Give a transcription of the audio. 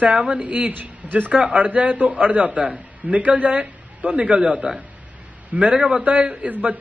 7 each, जिसका अड़ जाए तो अड़ जाता है, निकल जाए तो निकल जाता है। मेरे को पता है इस।